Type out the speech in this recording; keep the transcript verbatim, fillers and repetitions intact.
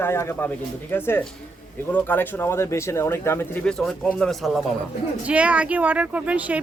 তাই আগে পাবে কিন্তু, ঠিক আছে? এগুলো কালেকশন আমাদের বেশি নেই, অনেক দামি থ্রি পিস, অনেক কম দামে ছাড়লাম আমরা। যে আগে অর্ডার করবেন সেই।